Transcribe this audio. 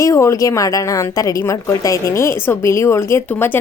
ಹೋಳಿಗೆ ಮಾಡೋಣ ಅಂತ ರೆಡಿ ಮಾಡ್ಕೊಳ್ತಾ ಇದ್ದೀನಿ. ಸೊ ಬಿಳಿ ಹೋಳಿಗೆ ತುಂಬ ಜನ.